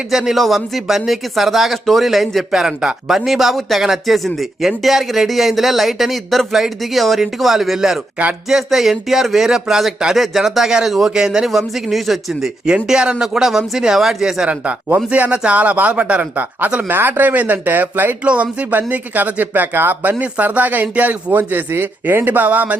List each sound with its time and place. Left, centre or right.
0.1 s speech: centre
12.6 s speech: centre
14.8 s speech: right